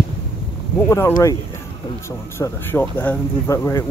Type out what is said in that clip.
What would I rate it? Oh, someone said a shot there and did that rate.